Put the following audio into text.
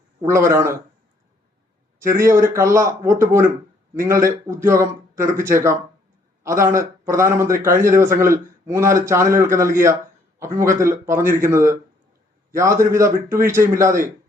ഉള്ളവരാണ്. ചെറിയ ഒരു കള്ള വോട്ട് പോലും നിങ്ങളുടെ ഉദ്യോഗം തെറിപ്പിച്ചേക്കാം. അതാണ് പ്രധാനമന്ത്രി കഴിഞ്ഞ ദിവസങ്ങളിൽ മൂന്നാല് ചാനലുകൾക്ക് നൽകിയ അഭിമുഖത്തിൽ പറഞ്ഞിരിക്കുന്നത്. യാതൊരുവിധ വിട്ടുവീഴ്ചയുമില്ലാതെ.